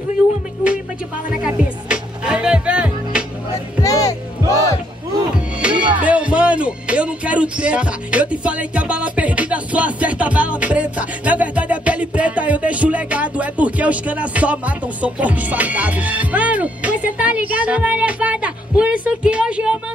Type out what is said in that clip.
Um imã de bala na cabeça. Vem, vem, vem. 3, 2, 1. Meu mano, eu não quero treta. Eu te falei que a bala perdida só acerta a bala preta. Na verdade é pele preta, eu deixo o legado. É porque os canas só matam, são porcos fardados. Mano, você tá ligado na levada. Por isso que hoje eu mando.